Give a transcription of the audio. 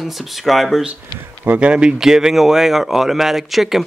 Subscribers, we're going to be giving away our automatic chicken